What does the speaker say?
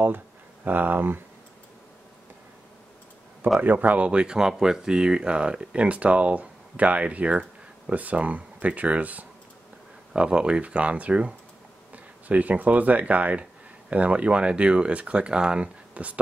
But you'll probably come up with the install guide here with some pictures of what we've gone through. So you can close that guide, and then what you want to do is click on the